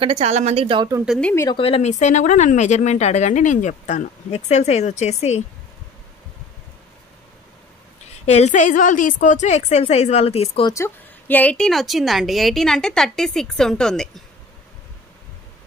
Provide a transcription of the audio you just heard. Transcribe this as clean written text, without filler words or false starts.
ఎందుకంటే చాలా మందికి డౌట్ ఉంటుంది. మీరు ఒకవేళ మిస్ అయినా కూడా నన్ను మెజర్మెంట్ అడగండి, నేను చెప్తాను. ఎక్సెల్ సైజ్ వచ్చేసి ఎల్ సైజ్ వాళ్ళు తీసుకోవచ్చు, ఎక్సెల్ సైజ్ వాళ్ళు తీసుకోవచ్చు. 18 వచ్చిందండి. 18 అంటే 36 ఉంటుంది.